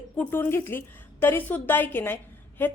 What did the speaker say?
कुटून घेतली तरीसुद्धा आहे की नाही हे.